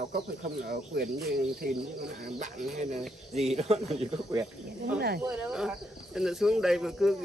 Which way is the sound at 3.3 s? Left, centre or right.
Right.